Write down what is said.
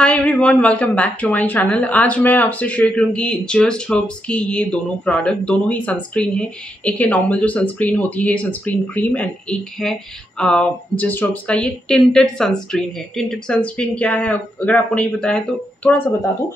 Hi everyone, welcome back to my channel. आज मैं आपसे शेयर करूंगी जस्ट हर्ब्स की ये दोनों प्रोडक्ट, दोनों ही सनस्क्रीन है। एक है नॉर्मल जो सनस्क्रीन होती है sunscreen cream, and एक है जस्ट हर्ब्स का ये टिंटेड सनस्क्रीन है। टिंटेड सनस्क्रीन क्या है अगर आपको नहीं पता है तो थोड़ा सा बता दूं।